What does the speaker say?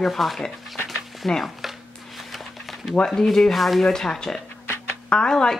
Your pocket. Now, what do you do? How do you attach it? I like